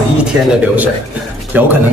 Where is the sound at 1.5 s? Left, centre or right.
Centre.